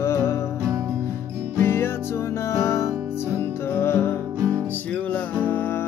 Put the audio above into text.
पियाच्वना छन्त स्यू ला।